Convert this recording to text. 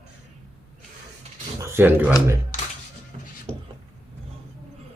เซียนหยวนนี่